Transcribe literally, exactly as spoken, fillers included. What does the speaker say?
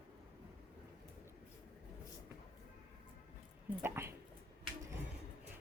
ಅಂತ.